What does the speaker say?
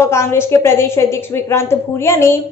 कांग्रेस के प्रदेश अध्यक्ष विक्रांत भूरिया ने।